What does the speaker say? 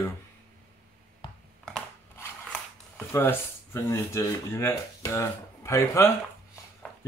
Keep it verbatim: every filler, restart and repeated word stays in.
The first thing you do, you get the paper.